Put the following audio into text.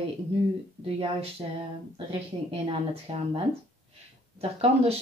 Nu de juiste richting in aan het gaan bent. Dat kan dus.